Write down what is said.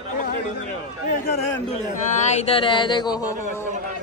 इधर है, अंडुल है। हाँ, इधर है, देखो। हो।